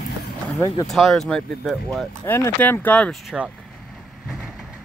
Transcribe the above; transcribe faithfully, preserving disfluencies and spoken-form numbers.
I think the tires might be a bit wet. And the damn garbage truck.